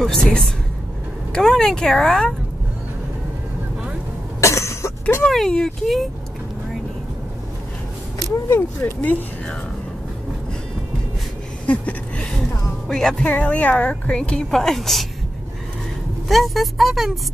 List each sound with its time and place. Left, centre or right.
0.0 s speech: centre
4.4 s cough: left
5.3 s speech: centre
8.5 s speech: left
11.6 s a sound: centre
12.8 s speech: centre
13.2 s speech: centre
14.5 s speech: centre
16.3 s speech: centre